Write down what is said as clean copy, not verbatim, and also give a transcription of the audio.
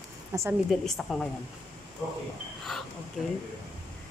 Nasa Middle East ako ngayon. Okay.